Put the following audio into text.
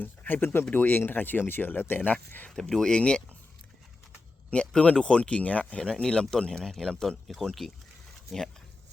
ให้เพื่อนๆไปดูเองถ้าใครเชื่อไม่เชื่อแล้วแต่นะแต่ไปดูเองเนี่ย เพื่อนๆดูโคนกิ่งฮะเห็นไหมนี่ลำต้นเห็นไหมนี่ลำต้นนี่โคนกิ่ง เนี่ย